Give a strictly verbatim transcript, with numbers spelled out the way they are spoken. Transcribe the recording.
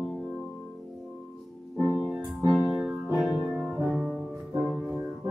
(no speech)